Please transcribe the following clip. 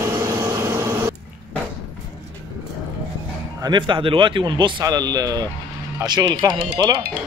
هنفتح دلوقتي ونبص على شغل الفحم اللي طالع.